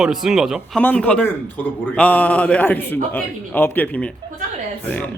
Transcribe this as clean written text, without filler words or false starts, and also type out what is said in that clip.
를 쓴 거죠? 하만 카돈? 그거는 저도 모르겠어요. 아, 네, 알겠습니다. 업계 비밀. 아, 업계 비밀. 포장을 해야지. 네.